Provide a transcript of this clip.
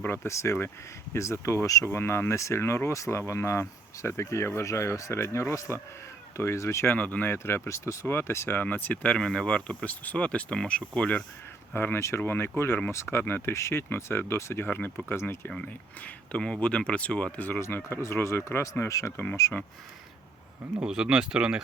Брати сили із-за того, що вона не сильно росла, вона все-таки, я вважаю, середньоросла, то і, звичайно, до неї треба пристосуватися. На ці терміни варто пристосуватись, тому що колір, гарний червоний колір, мускат не тріщить, ну це досить гарні показники в неї. Тому будемо працювати з розою красною ще, тому що, ну, з одної сторони,